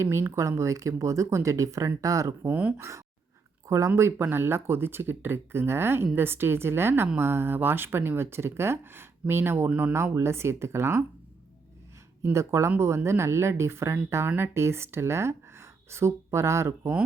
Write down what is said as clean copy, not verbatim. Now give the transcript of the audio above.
மீன் குழம்பு வைக்கும்போது கொஞ்சம் டிஃப்ரெண்ட்டாக இருக்கும். குழம்பு இப்போ நல்லா கொதிச்சுக்கிட்டு இருக்குங்க. இந்த ஸ்டேஜில் நம்ம வாஷ் பண்ணி வச்சுருக்க மீனை ஒன்று ஒன்றா உள்ளே சேர்த்துக்கலாம். இந்த குழம்பு வந்து நல்ல டிஃப்ரெண்ட்டான டேஸ்ட்டில் சூப்பராக இருக்கும்.